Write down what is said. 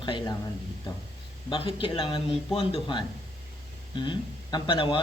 Kailangan dito? Bakit kailangan mong pondohan? Hmm? Ang panawagan